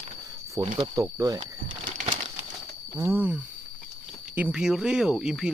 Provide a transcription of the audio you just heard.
ฝนก็ตกด้วย อิมพีเรียล